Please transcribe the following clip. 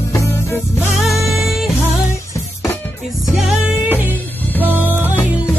'Cause my heart is yearning for your